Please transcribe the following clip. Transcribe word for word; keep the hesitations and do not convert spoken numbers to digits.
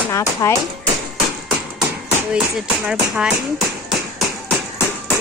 না খায়। তো এই যে তোমার ভাই।